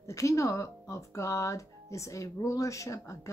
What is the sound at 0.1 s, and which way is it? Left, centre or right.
Speech, left.